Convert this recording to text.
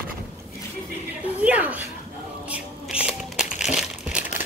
Yeah.